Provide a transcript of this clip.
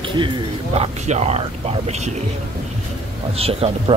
Backyard barbecue. Let's check out the price.